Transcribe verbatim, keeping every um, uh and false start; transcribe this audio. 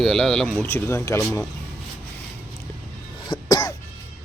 வேலை அதெல்லாம் முடிச்சுட்டு தான் கிளம்பணும்.